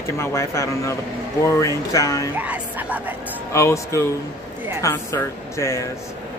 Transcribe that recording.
Taking my wife out on another boring time. Yes, I love it. Old school concert jazz.